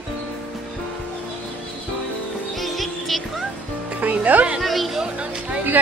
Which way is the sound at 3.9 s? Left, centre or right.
Right.